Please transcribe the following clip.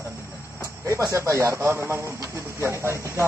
Kami siap bayar kalau memang bukti-bukti ada.